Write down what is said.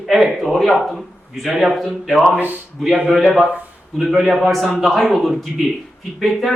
Evet, doğru yaptın, güzel yaptın, devam et, buraya böyle bak, bunu böyle yaparsan daha iyi olur gibi feedbackler.